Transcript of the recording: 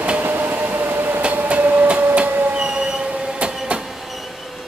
(no speech)